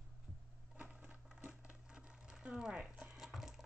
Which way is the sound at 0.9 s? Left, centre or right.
Right.